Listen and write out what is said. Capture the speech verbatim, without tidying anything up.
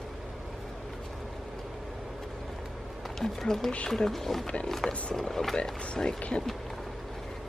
I probably should have opened this a little bit so I can.